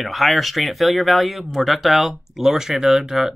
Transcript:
Higher strain at failure value, more ductile, lower strain at failure